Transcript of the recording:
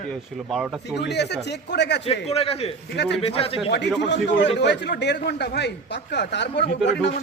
এসেছিল 12টা 40। সিকিউরিটি এসে চেক করে গেছে। চেক করে গেছে। ঠিক আছে, বেঁচে আছে। বডি ঝুলন্ত হয়েছিল 1.5 ঘন্টা ভাই, পাক্কা। তারপর ভিতরে।